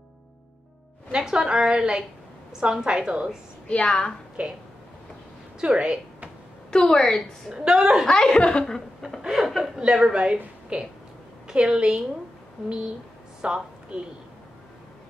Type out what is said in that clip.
Next one are like song titles. Yeah. Okay. Two, right? Two words. No. Never mind. Okay. Killing Me Softly.